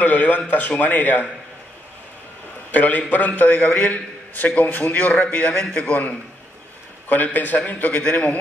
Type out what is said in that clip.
Lo levanta a su manera, pero la impronta de Gabriel se confundió rápidamente con el pensamiento que tenemos.